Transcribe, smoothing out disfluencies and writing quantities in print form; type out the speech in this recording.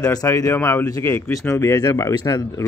દર્શાવી દેવામાં આવેલું છે કે 21/9/2022ના.